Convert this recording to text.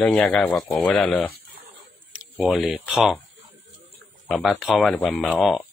လၢညါခါပှၤကိးဝဲဒၣ်လၢ ဝီၤလ့ၤထီၣ်, ပှၤဘၣ်ထီၣ်ဘၣ်န့ၣ် ပှၤမၤအီၣ်.